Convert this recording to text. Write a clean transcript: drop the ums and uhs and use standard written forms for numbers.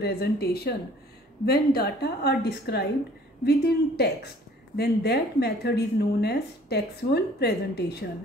Presentation. When data are described within text, then that method is known as textual presentation.